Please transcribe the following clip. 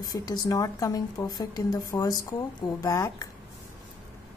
If it is not coming perfect in the first go, go back.